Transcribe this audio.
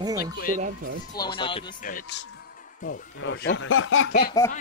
Liquid flowing out of this bitch. Oh. Oh.